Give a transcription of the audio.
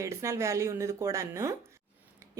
Medicinal value ఉన్నది కూడాను.